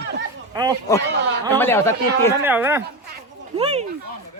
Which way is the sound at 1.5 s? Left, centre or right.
Centre.